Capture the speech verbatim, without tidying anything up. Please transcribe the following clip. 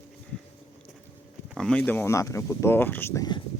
А ми йдемо в напрямку до Граждень.